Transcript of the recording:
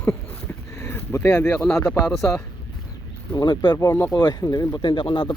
Buti nga hindi ako nadaparo sa nung nag-perform ako eh. Buti hindi ako nadaparo.